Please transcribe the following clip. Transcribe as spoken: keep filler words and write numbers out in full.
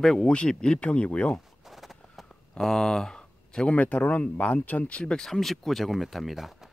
백오십일 평이고요. 어, 제곱미터로는 만 천칠백삼십구 제곱미터입니다.